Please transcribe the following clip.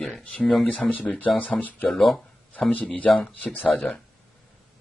신명기 31장 30절로 32장 14절.